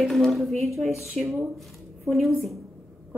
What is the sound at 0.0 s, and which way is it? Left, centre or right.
A woman's voice, centre.